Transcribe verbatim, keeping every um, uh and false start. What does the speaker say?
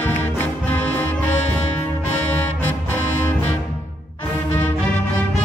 (no speech)